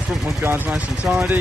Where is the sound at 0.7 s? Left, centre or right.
Centre.